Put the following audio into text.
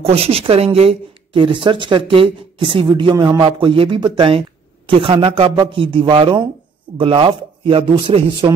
कोशिश करेंगे कि रिसर्च करके किसी वीडियो में हम आपको ये भी बताएं कि खाना काबा की दीवारों, गिलाफ या दूसरे हिस्सों।